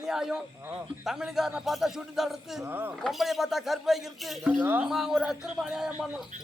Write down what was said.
அநியாயம். தமிழ்காரனை பார்த்தா சுட்டு தள்ளுறது, பொம்பளைய பார்த்தா கற்பழிக்கிறது, அம்மா ஒரு அக்கிரம அநியாயம் பண்ணும்.